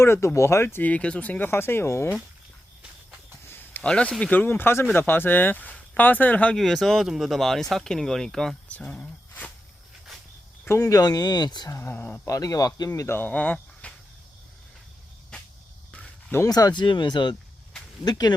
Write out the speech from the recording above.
올해 또 뭐 할지 계속 생각하세요. 알다시피 결국은 파쇄입니다. 파쇄. 파쇄를 하기 위해서 좀 더 많이 삭히는 거니까. 자, 풍경이 자 빠르게 바뀝니다. 농사 지으면서 느끼는.